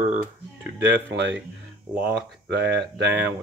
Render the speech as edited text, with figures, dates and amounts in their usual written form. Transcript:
To definitely lock that down.